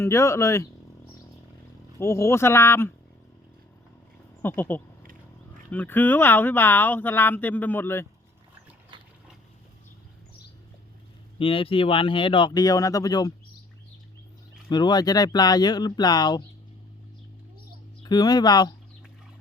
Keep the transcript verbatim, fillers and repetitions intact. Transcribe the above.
เยอะเลย โอ้โห สลาม โอ้โห มันคือเปล่าพี่บ่าว สลามเต็มไปหมดเลย นี่ FC หว่านแหดอกเดียวนะท่านผู้ชม ไม่รู้ว่าจะได้ปลาเยอะหรือเปล่า คือไหมพี่บ่าว